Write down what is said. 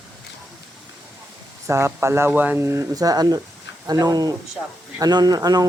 Sa Palawan, sa ano anong Shop. Anong